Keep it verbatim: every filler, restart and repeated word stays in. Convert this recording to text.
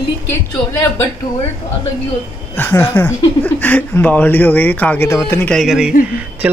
के छोले भटूरे तो अलग ही होते हैं। बावली हो गई खा के तो पता नहीं क्या ही करेगी। चलो।